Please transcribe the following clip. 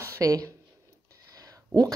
Café. O